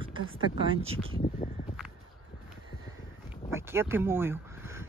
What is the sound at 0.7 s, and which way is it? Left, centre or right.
Speech, right.